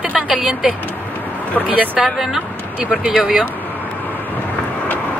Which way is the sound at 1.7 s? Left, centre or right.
Right.